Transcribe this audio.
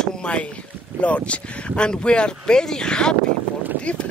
To my lodge, and we are very happy for different.